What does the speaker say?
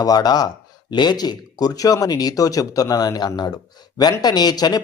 వాడా, లేచి కూర్చోమని నీతో చెబుతున్నానని అన్నాడు. వెంటనే చని.